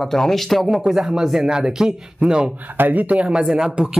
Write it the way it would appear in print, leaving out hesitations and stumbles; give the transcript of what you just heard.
Naturalmente? Tem alguma coisa armazenada aqui? Não. Ali tem armazenado porque